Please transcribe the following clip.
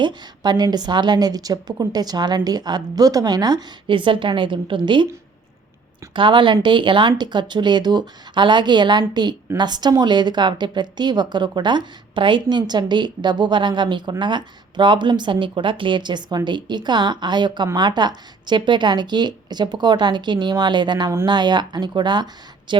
12 సార్లు అనేది చెప్పుకుంటే చాలండి, అద్భుతమైన రిజల్ట్ అనేది ఉంటుంది. కావాలంటే ఎలాంటి ఖర్చు లేదు, అలాగే ఎలాంటి నష్టము లేదు. కాబట్టి ప్రతి ఒక్కరూ కూడా ప్రయత్నించండి. డబ్బు పరంగా మీకున్న ప్రాబ్లమ్స్ అన్నీ కూడా క్లియర్ చేసుకోండి. ఇక ఆ యొక్క మాట చెప్పుకోవటానికి నియమాలు ఏదైనా ఉన్నాయా అని కూడా.